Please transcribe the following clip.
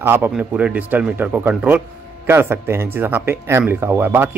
आप अपने पूरे डिजिटल मीटर को कंट्रोल कर सकते हैं, जहाँ पे M लिखा हुआ है। बाकी।